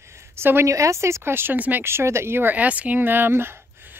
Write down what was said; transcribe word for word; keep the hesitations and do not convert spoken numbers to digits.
So when you ask these questions, make sure that you are asking them.